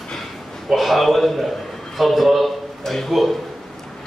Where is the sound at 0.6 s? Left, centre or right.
Centre.